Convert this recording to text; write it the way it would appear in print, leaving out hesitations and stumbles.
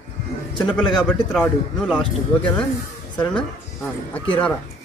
చిన్నపిల్ల కాబట్టి థర్డ్, నువ్వు లాస్ట్, ఓకేనా? సరేనా? అక్కి రారా.